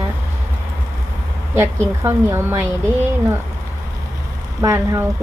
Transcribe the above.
อยากกินข้าวเหนียวใหม่เด้เนาะ บ้านเฮา